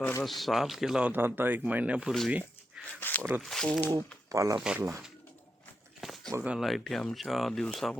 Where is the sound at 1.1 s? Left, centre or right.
Right.